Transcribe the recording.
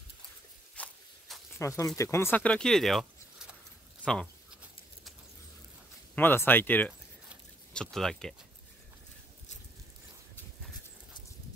まあ、そう見て、この桜綺麗だよ。そう。まだ咲いてる。ちょっとだけ。